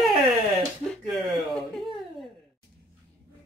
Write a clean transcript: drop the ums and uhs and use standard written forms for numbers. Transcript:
Yes, good girl. Yeah.